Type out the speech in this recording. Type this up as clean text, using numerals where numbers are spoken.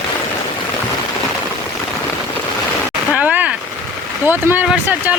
ભાવા, ધોધમાર વરસાદ ચાલુ.